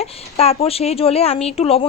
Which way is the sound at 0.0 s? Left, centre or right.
Left.